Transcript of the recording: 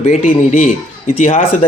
ಭೇಟಿ ನೀಡಿ ಇತಿಹಾಸದ.